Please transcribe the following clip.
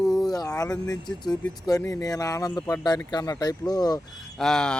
ఆనందించి చూపించుకొని నేను ఆనందపడడానికి అన్న టైప్లో.